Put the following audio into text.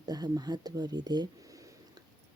ಮಹತ್ವವಿದೆ.